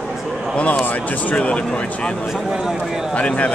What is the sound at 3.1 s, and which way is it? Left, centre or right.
Speech, left.